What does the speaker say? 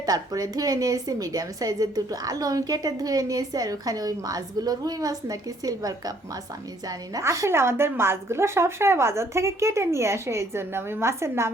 তারপরে ধুয়ে নিয়েছি। মিডিয়াম সাইজের দুটো আলু আমি কেটে ধুয়ে নিয়েছি। আর ওখানে ওই মাছগুলো রুই মাছ নাকি সিলভার কাপ মাছ আমি জানি না। আসলে আমাদের মাছগুলো সবসময় বাজার থেকে কেটে নিয়ে আসে, এই জন্য আমি মাছের নাম।